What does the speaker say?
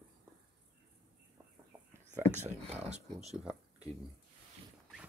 Vaccine passports, you're fucking kidding me.